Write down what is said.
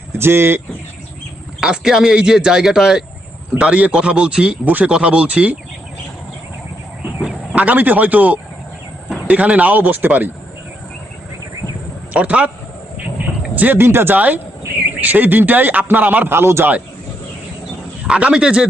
যে আজকে আমি এই যে জায়গাটায় দাঁড়িয়ে কথা বলছি, বসে কথা বলছি, আগামীতে হয়তো এখানে নাও বসতে পারি। অর্থাৎ যে দিনটা যায় সেই দিনটাই আপনার আমার ভালো যায়। আগামীতে যে